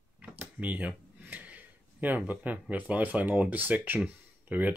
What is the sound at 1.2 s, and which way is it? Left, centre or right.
Speech, right.